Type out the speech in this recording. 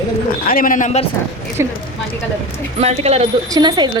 అదేమన్నా నంబర్సా? Multi colour వద్దు, చిన్న సైజులో.